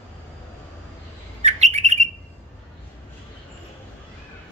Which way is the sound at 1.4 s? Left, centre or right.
Right.